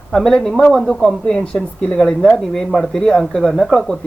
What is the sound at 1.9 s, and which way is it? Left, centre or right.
Speech, centre.